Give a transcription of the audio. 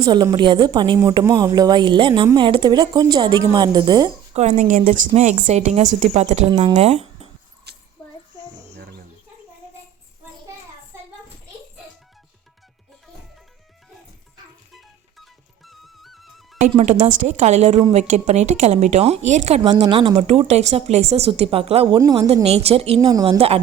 சொல்ல முடியாது, பனிமூட்டமும் அவ்வளோவா இல்லை. நம்ம இடத்த விட கொஞ்சம் அதிகமாக இருந்தது. குழந்தைங்க எந்திரிச்சதுமே எக்ஸைட்டிங்காக சுற்றி பார்த்துட்டு இருந்தாங்க. நைட் மட்டும் தான் ஸ்டே. காலையில் ரூம் வெக்கேட் பண்ணிவிட்டு கிளம்பிட்டோம். ஏற்காடு வந்தோம்னா நம்ம 2 types of places சுற்றி பார்க்கலாம். ஒன்று வந்து நேச்சர், இன்னொன்று வந்து.